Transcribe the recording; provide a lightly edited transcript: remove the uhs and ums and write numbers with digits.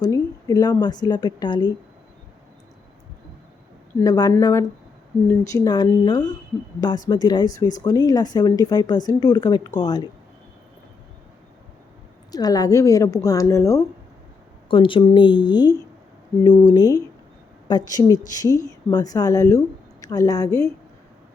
ఇలా మసల పెట్టాలి. 1 అవర్ నుంచి నానిన బాస్మతి రైస్ వేసుకొని ఇలా 75% ఉడకబెట్టుకోవాలి. అలాగే వేరే బుగానలో కొంచెం నెయ్యి, నూనె, పచ్చిమిర్చి, మసాలాలు, అలాగే.